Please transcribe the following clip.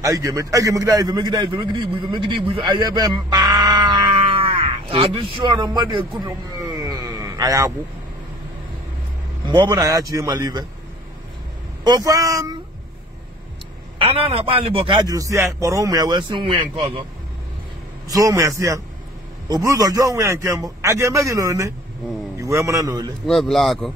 Anyị ga-emegide anyị ife, megide anyị ife, megide Igbo ife, megide Igbo ife, anyị ebe mkpa adịsị na mmadụ ekubi anyị agwụ. Mgbe ọ bụla ya chi ịmala ife ofe anụ a na-akpọ alịbọ ka a jụrụ si ya kpọrọ ụmụ ya wee sị nwa ya nke ọzọ, so ụmụ ya si ya o buru ụzọ jụọ nwa ya nke mbụ, a ga-eme gị na one i wee mara na ole. Nwa ebule akụ.